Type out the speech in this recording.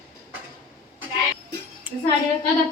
साडीवर.